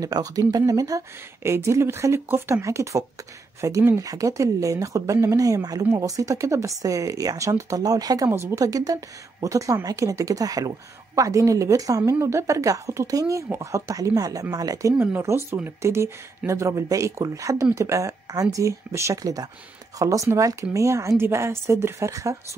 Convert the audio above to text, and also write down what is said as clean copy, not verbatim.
نبقى واخدين بالنا منها، دي اللي بتخلي الكفتة معاكي تفك. فدي من الحاجات اللي ناخد بالنا منها، هي معلومة بسيطة كده بس عشان تطلعوا الحاجة مظبوطة جدا وتطلع معاكي نتيجتها حلوة. وبعدين اللي بيطلع منه ده برجع احطه تاني واحط عليه معلقتين من الرز، ونبتدي نضرب الباقي كله لحد ما تبقى عندي بالشكل ده. خلصنا بقى الكمية. عندي بقى صدر فرخة.